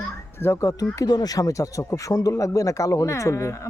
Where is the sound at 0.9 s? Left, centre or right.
Left.